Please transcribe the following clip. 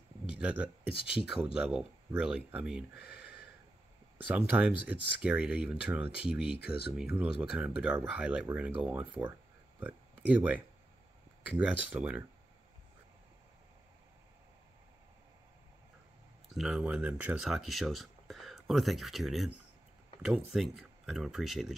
It's cheat code level, really. I mean, sometimes it's scary to even turn on the TV because, I mean, who knows what kind of Bedard highlight we're going to go on for. But either way, congrats to the winner. Another one of them Trev's Hockey Shows. I want to thank you for tuning in. Don't think I don't appreciate the